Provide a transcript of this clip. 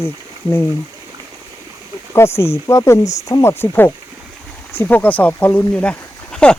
อีกหนึ่ง ก็สี่ก็เป็นทั้งหมด16กระสอบพอลุ้นอยู่นะ